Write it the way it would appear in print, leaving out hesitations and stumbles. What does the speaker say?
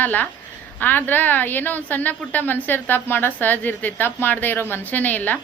ಅಲ್ಲ. ಆದ್ರೆ ಏನೋ ಒಂದು ಸಣ್ಣ ಪುಟ್ಟ ಮನುಷ್ಯರು ತಪ್ಪು ಮಾಡೋ ಸಹಜ ಇರ್ತೈತಿ. ತಪ್ಪು ಮಾಡದೇ ಇರೋ ಮನುಷ್ಯನೇ ಇಲ್ಲ.